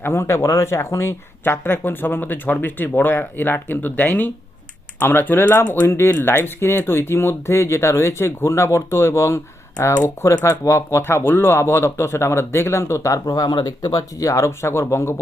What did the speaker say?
এমনটাই বলা রয়েছে। এখনই 4 তারিখ পর্যন্ত সবের মধ্যে ঝড় বৃষ্টির বড় অ্যালার্ট কিন্তু দেয়নি। আমরা চলে এলাম উইন্ডির লাইভ স্ক্রিনে। তো ইতিমধ্যে যেটা রয়েছে ঘূর্ণাবর্ত এবং অক্ষরেখার কথা বললো আবহাওয়া দপ্তর, সেটা আমরা দেখলাম। তো তার প্রভাবে আমরা দেখতে পাচ্ছি যে আরব সাগর,